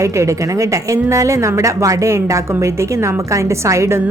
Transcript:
എടുക്കണം കേട്ടോ. എന്നാലേ നമ്മുടെ വട ഉണ്ടാക്കുമ്പോഴത്തേക്ക് നമുക്ക് അതിന്റെ സൈഡൊന്നും